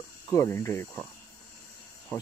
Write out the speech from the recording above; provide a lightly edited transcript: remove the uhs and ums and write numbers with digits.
个人这一块儿，好。